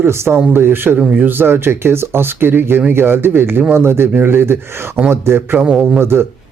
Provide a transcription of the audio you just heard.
İstanbul'da yaşarım, yüzlerce kez askeri gemi geldi ve limana demirledi ama deprem olmadı.